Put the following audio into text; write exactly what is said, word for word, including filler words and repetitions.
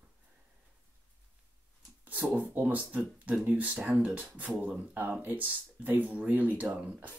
sort of almost the, the new standard for them. Um, it's they've really done a